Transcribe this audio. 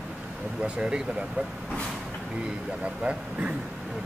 Dua seri kita dapat di Jakarta.